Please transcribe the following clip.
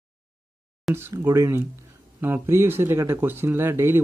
Good evening. நம்ம previous இயரில் கேட்ட கொஸ்டினில் டெய்லி.